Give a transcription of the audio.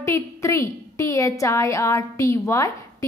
33, THIRTY.